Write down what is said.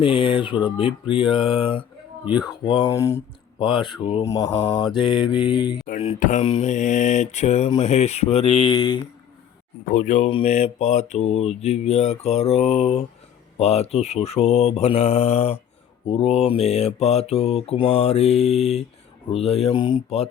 మే సురభిప్రియ జిహ్వాం పాశు మహాదేవి కంఠం మే చ మహేశ్వరి భుజౌ మే పాతు దివ్యకరో పాతు సుశోభన ఉరో మే పాతు కుమారి హృదయం పాతు.